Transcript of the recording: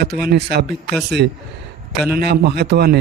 મહત્વની સાબિત થશે. તનના મહત્વને.